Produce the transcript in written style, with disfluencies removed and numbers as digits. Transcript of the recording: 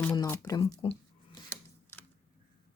Напрямку.